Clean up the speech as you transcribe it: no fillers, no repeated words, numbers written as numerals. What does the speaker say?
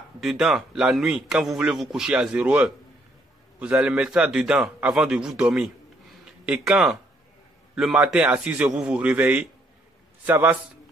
Dedans, la nuit, quand vous voulez vous coucher à 0 heure, vous allez mettre ça dedans avant de vous dormir. Et quand le matin à 6 heures, vous vous réveillez, ça va.